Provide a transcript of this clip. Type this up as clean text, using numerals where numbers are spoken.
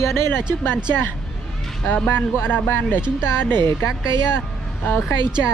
Đây là chiếc bàn trà, bàn gọi là bàn để chúng ta để các cái khay trà.